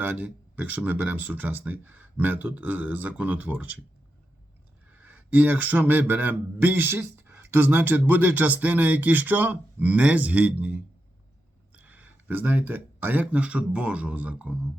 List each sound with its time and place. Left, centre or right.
0.0 s speech: right
4.9 s speech: right
6.8 s speech: right